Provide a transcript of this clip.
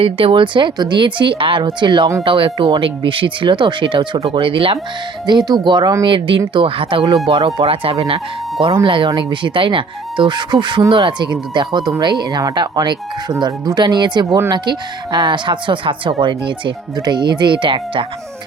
দিতে বলছে, তো দিয়েছি। আর হচ্ছে লংটাও একটু অনেক বেশি ছিল, তো সেটাও ছোট করে দিলাম। যেহেতু গরমের দিন তো হাতাগুলো বড় পরা যাবে না, গরম লাগে অনেক বেশি, তাই না? তো খুব সুন্দর আছে কিন্তু, দেখো তোমরাই, জামাটা অনেক সুন্দর। দুটা নিয়েছে বোন নাকি 700 700 করে নিয়েছে দুটাই। এই যে এটা একটা।